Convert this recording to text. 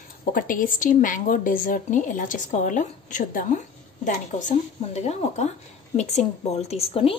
ఒక tasty mango డెజర్ట్ని ఎలా చేసుకోవాలో చూద్దాము. దానికోసం ముందుగా ఒక మిక్సింగ్ బౌల్ తీసుకొని